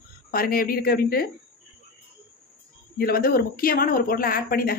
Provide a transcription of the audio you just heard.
பாருங்கள் எப்படி இருக்குது அப்படின்ட்டு. இதில் வந்து ஒரு முக்கியமான ஒரு பொருளை ஆட் பண்ணி இந்த